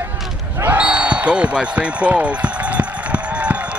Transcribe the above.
Goal by St. Paul's.